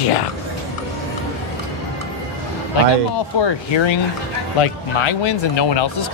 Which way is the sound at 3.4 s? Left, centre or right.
Left.